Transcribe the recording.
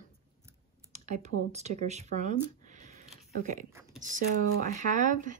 I pulled stickers from. Okay, so I have